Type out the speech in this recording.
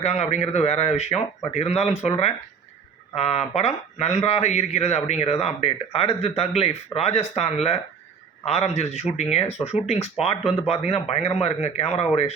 இருக்காங்க அப்படிங்கிறது வேறு விஷயம். பட் இருந்தாலும் சொல்கிறேன், படம் நன்றாக இருக்கிறது அப்படிங்கிறது தான் அப்டேட். அடுத்து தக் லைஃப் ராஜஸ்தானில் ஆரம்பிச்சிருச்சு shooting. So shooting spot வந்து பார்த்தீங்கன்னா பயங்கரமாக இருக்குங்க. கேமராவுடைய.